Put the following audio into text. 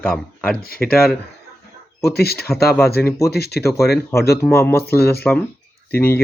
আর সেটার প্রতিষ্ঠাতা বা যিনি প্রতিষ্ঠিত করেন হযরত মুহাম্মদ সাল্লাল্লাহু আলাইহি ওয়াসাল্লাম, তিনি।